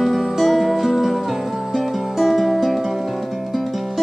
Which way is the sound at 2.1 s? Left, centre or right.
Centre.